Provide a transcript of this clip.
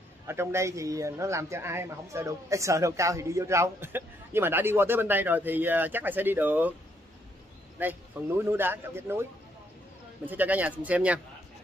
Ở trong đây thì nó làm cho ai mà không sợ độ cao thì đi vô trong. Nhưng mà đã đi qua tới bên đây rồi thì chắc là sẽ đi được. Đây, phần núi, núi đá, cặp vách núi. Mình sẽ cho cả nhà cùng xem nha.